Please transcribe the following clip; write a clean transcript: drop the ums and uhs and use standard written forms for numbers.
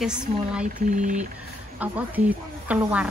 Wis mulai di apa di keluar.